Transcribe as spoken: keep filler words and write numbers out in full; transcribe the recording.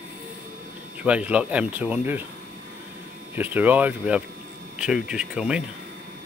Swagelok M two hundred just arrived. We have two just come in.